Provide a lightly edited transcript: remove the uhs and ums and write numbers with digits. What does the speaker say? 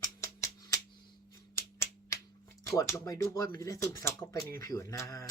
กดลงไปด้วยมันจะได้ซึมซับเข้าไปในผิวหน้า